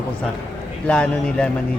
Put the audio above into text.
Sa plano nila.